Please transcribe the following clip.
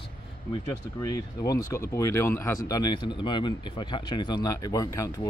And we've just agreed the one that's got the boilie on that hasn't done anything at the moment, if I catch anything on that, it won't count towards.